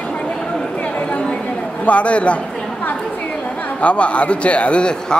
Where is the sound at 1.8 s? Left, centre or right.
Left.